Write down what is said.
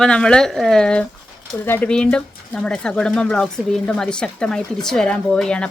അപ്പോൾ നമ്മൾ പുതുതായിട്ട് വീണ്ടും നമ്മുടെ സകുടുംബം വ്ളോഗ്സ് വീണ്ടും അതിശക്തമായി തിരിച്ചു വരാൻ പോവുകയാണ്.